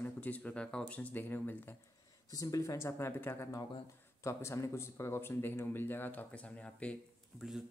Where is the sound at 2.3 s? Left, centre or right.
Left.